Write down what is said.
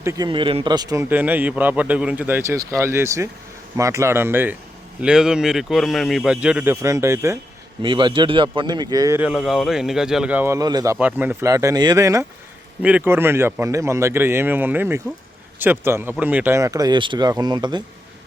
మీరు ఇంట్రెస్ట్ ఉంటేనే ఈ ప్రాపర్టీ గురించి దయచేసి కాల్ చేసి మాట్లాడండి. లేదు మీ రిక్వైర్మెంట్, మీ బడ్జెట్ డిఫరెంట్ అయితే మీ బడ్జెట్ చెప్పండి. మీకు ఏ ఏరియాలో కావాలో, ఎన్ని గజాలు కావాలో, లేదా అపార్ట్మెంట్ ఫ్లాట్ అయినా ఏదైనా మీ రిక్వైర్మెంట్ చెప్పండి. మన దగ్గర ఏమేమి ఉన్నాయో మీకు చెప్తాను. అప్పుడు మీ టైం ఎక్కడ వేస్ట్ కాకుండా ఉంటుంది.